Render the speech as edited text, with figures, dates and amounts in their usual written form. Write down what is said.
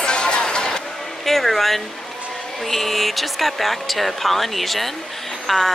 Hey everyone, we just got back to Polynesian.